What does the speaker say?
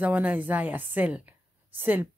Wana eza ya sel.